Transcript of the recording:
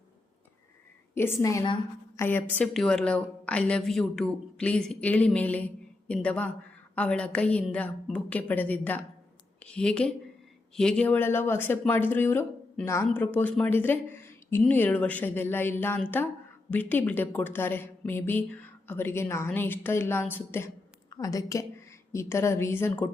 Yes Nayana, I accept your love. I love you too. Please ಹೇಳಿ ಮೇಲೆ ಎಂದವ ಅವಳ ಕೈಯಿಂದ ಬೊಕ್ಕೆ ಪಡೆದಿದ್ದ. ಹೇಗೆ ಹೇಗೆ ಅವಳ ಲವ್ ಅಕ್ಸೆಪ್ಟ್ ಮಾಡಿದರು ಇವರು? ನಾನು ಪ್ರಪೋಸ್ ಮಾಡಿದರೆ ಇನ್ನೂ 2 ವರ್ಷ ಇದೆಲ್ಲ ಇಲ್ಲ ಅಂತ ಬಿಟ್ಟಿ ಬಿಲ್ಡಪ್ ಕೊಡ್ತಾರೆ. ಮೇ ಬಿ ಅವರಿಗೆ ನಾನೇ ಇಷ್ಟ ಇಲ್ಲ ಅನಿಸುತ್ತೆ, ಅದಕ್ಕೆ ಈ ಥರ ರೀಸನ್ ಕೊಟ್ಟು.